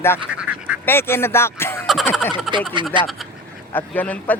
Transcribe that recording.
Duck. Peke na duck. Peking duck. At ganun pa.